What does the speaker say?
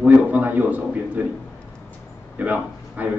我有放在右手边这里，有没有？还有。